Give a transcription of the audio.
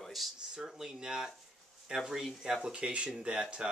Certainly not every application that